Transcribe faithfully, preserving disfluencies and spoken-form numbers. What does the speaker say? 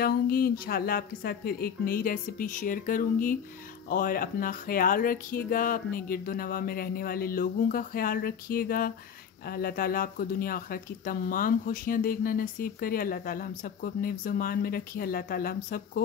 चाहूँगी। इंशाअल्लाह आपके साथ फिर एक नई रेसिपी शेयर करूँगी। और अपना ख़याल रखिएगा, अपने गिर्दो नवा में रहने वाले लोगों का ख़याल रखिएगा। अल्लाह ताला आपको दुनिया आखिरत की तमाम खुशियाँ देखना नसीब करे। अल्लाह ताला हम सबको अपने हिफ़्ज़ अमान में रखे। अल्लाह ताला हम सबको।